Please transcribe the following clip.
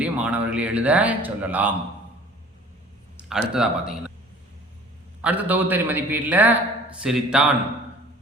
மாணவர்களை எழுத சொல்லலாம். அடுத்ததாக பார்த்தீங்கன்னா அடுத்த தொகுத்தறி மதிப்பீட்டில் சிரித்தான்.